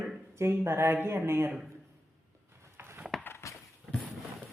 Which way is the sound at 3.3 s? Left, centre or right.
Left.